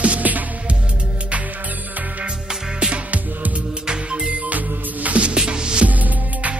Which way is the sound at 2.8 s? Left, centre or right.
Right.